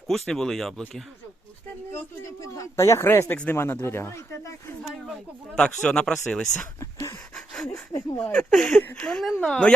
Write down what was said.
Вкусні були яблуки. Дуже вкусно. Та я хрестик знімаю на дверях. Знаєте, так із гайловку було. Так, все, напросилися. Не знімайте. Ну не надо. Ну.